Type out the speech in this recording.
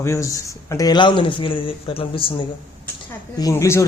అంటే ఎలా ఉంది నీ ఫీల్? ఇప్పుడు ఎట్లా అనిపిస్తుంది నీకు? ఈ ఇంగ్లీష్?